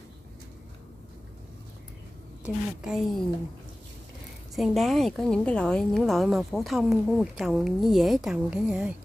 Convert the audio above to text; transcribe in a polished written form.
Chân một cây sen đá thì có những loại mà phổ thông của một trồng như dễ trồng cả nhà ơi.